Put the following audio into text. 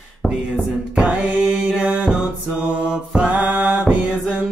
Wir sind Geigen und Zupfer, wir sind